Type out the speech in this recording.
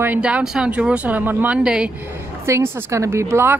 In downtown Jerusalem on Monday, things is going to be blocked.